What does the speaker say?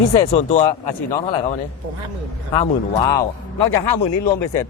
พิเศษส่วนตัวอาชีพน้องเท่าไหร่ครับวันนี้ ผม50,000ครับ 50,000ว้าว นอกจาก50,000นี้รวมไปเสร็จ